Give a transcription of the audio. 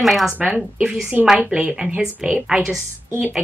My husband, if you see my plate and his plate, I just eat